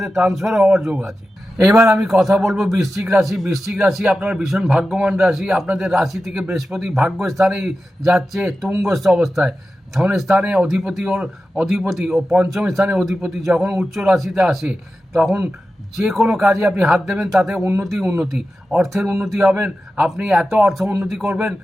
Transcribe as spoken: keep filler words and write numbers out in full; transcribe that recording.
Transfer হওয়ার যোগ আছে। এবার আমি কথা বলবো বৃশ্চিক রাশি। বৃশ্চিক রাশি আপনার ভীষণ ভাগ্যবান রাশি। আপনাদের রাশি থেকে বৃহস্পতি ভাগ্যস্থানেই যাচ্ছে তুঙ্গস্থ অবস্থায়। ধনের স্থানে অধিপতি ও অধিপতি ও পঞ্চম স্থানে অধিপতি যখন উচ্চ রাশিতে আসে, তখন যে কোনো কাজে আপনি হাত দেবেন, তাতে উন্নতি উন্নতি, অর্থের উন্নতি হবেন। আপনি এত অর্থ উন্নতি করবেন।